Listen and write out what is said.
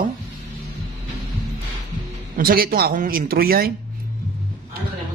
Unsa kay itong akong intro yay?